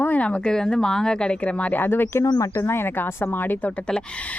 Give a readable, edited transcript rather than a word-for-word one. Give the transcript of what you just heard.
நமக்கு வந்து மாங்காய் கிடைக்கிற மாதிரி அது வைக்கணும்னு மட்டும்தான் எனக்கு ஆசை மாடி தோட்டத்தில்.